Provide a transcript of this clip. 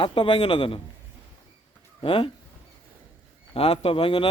হাত পা ভাঙো না জানো, হ্যাঁ, হাত পা ভাঙো না।